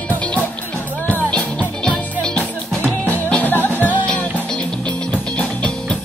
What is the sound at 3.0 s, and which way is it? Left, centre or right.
Music, left.